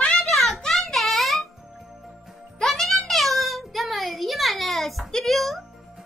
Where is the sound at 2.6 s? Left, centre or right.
Centre.